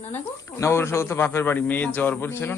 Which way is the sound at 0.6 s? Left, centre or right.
Centre.